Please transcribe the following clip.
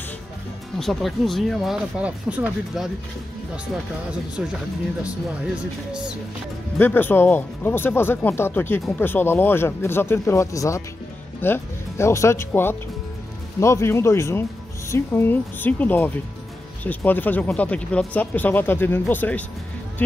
Não só para a cozinha, mas para a funcionalidade da sua casa, do seu jardim, da sua residência. Bem, pessoal, ó, para você fazer contato aqui com o pessoal da loja, eles atendem pelo WhatsApp, né? É o 74 9121 5159. Vocês podem fazer o contato aqui pelo WhatsApp, o pessoal vai estar atendendo vocês.